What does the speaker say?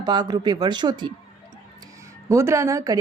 ભાગરૂપે વર્ષોથી ગોધરાના.